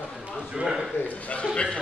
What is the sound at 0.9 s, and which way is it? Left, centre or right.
Speech, left.